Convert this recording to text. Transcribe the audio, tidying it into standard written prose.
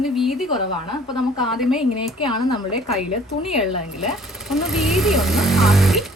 വീതി കുറവാണ്. അപ്പോൾ നമുക്ക് ആദ്യമേ ഇങ്ങനെയൊക്കെയാണ് നമ്മുടെ കയ്യിൽ തുണിയുള്ളതെങ്കിൽ ഒന്ന് വീതി ഒന്ന് ആക്കി.